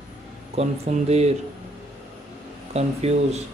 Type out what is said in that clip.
Confundir, confuse.